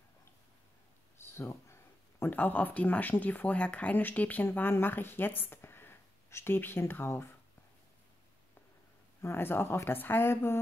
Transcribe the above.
So. Und auch auf die Maschen, die vorher keine Stäbchen waren, mache ich jetzt Stäbchen drauf. Also auch auf das halbe.